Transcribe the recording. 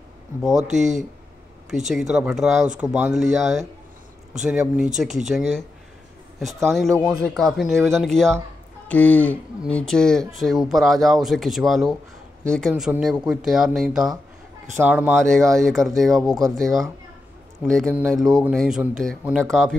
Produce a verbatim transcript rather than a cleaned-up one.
बहुत ही पीछे की तरफ हट रहा है, उसको बांध लिया है, उसे अब नीचे खींचेंगे। स्थानीय लोगों से काफ़ी निवेदन किया कि नीचे से ऊपर आ जाओ, उसे खिंचवा लो, लेकिन सुनने को कोई तैयार नहीं था। सांड मारेगा, ये कर देगा, वो कर देगा, लेकिन नहीं, लोग नहीं सुनते। उन्हें काफ़ी।